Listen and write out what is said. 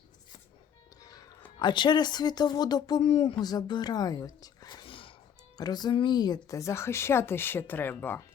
А через світову допомогу забирають. Розумієте, захищати ще треба.